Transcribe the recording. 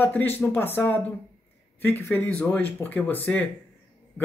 Triste no passado, fique feliz hoje, porque você